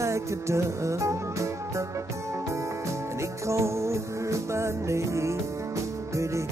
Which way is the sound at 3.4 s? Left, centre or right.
Right.